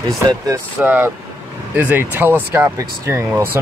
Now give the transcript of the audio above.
is that this is a telescopic steering wheel. So